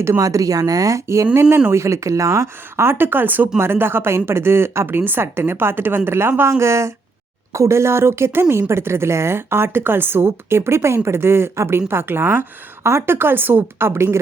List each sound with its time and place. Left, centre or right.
0.2 s speech: right
1.4 s speech: right